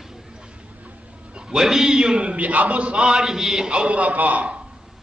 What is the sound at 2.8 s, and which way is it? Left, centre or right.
Speech, centre.